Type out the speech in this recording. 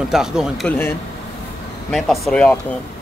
تاخذوهن كلهن، ما يقصر وياكم.